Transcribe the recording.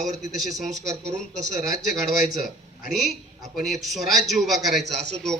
वरती तसे संस्कार करून तसं राज्य घडवायचं आणि आपण एक स्वराज्य उभा करायचं असं.